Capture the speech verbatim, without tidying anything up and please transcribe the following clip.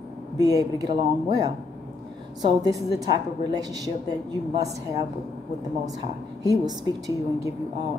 be able to get along well. So this is the type of relationship that you must have with, with the Most High. He will speak to you and give you all